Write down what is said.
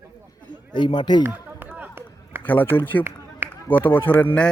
এই মাঠেই খেলা চলছে গত বছরের ন্যায়।